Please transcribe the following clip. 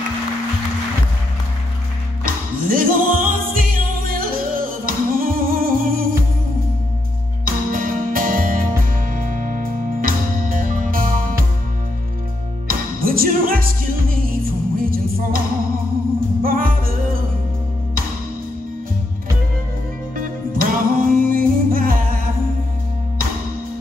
Liquor was the only love I known. But you rescued me from reaching for the bottom, brought me back.